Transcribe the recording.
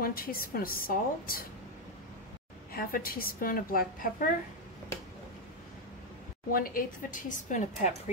1 teaspoon of salt, half a teaspoon of black pepper, 1/8 of a teaspoon of paprika.